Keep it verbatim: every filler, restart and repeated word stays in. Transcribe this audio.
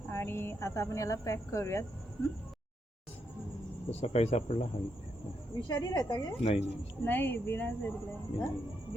आणि आता आपण याला पॅक करूयात. हं? तो सकाळी सापडला हा इथे. विषारी रहता ये? नाही नाही. नाही, बिना जहरीला आहे. नाही.